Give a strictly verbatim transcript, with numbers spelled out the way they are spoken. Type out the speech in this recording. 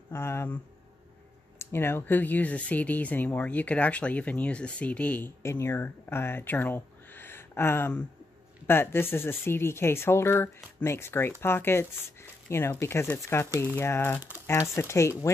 Um, you know, who uses C Ds anymore? You could actually even use a C D in your uh, journal. Um, but this is a C D case holder, makes great pockets, you know, because it's got the uh, acetate window.